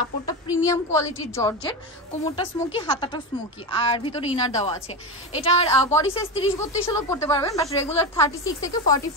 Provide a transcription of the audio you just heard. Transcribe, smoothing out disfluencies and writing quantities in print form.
কাপড়টা প্রিমিয়াম কোয়ালিটির জর্জেট, কোমরটা স্মোকি, হাতাটা স্মোকি, আর ভিতরে ইনার দেওয়া আছে। এটার বডি সাইজ 30-32 হলেও পড়তে পারবেন, বাট রেগুলার 36 থেকে 44।